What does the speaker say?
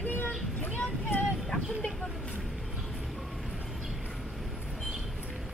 걔네한테 나쁜 댓글은.